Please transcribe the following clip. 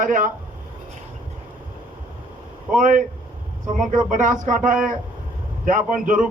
તોય સમગ્ર બનાસકાંઠાએ જ્યાં પણ જરૂર.